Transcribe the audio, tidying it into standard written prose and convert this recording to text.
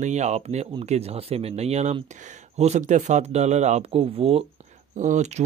नहीं है, आपने उनके झांसे में नहीं आना। हो सकता है $7 आपको वो।